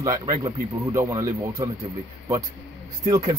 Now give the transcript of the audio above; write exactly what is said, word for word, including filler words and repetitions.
Like regular people who don't want to live alternatively, but still can.